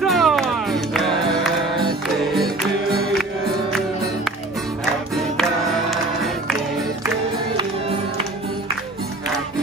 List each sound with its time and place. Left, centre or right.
0.0 s music: centre
5.1 s music: centre